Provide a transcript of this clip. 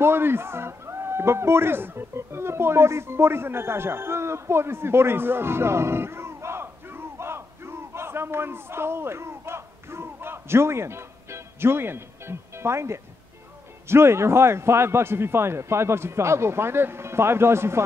Boris. But Boris. Boris. Boris and Natasha. Boris is Boris. Russia. Someone stole it. Julian. Julian, find it. Julian, you're hired. $5 if you find it. $5 if you find it. I'll go find it. $5 if you find it.